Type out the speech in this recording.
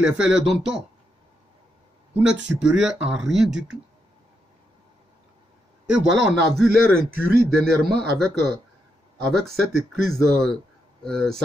Les faits leur donnent tort. Vous n'êtes supérieur en rien du tout. Et voilà, on a vu leur incurie dernièrement avec cette crise.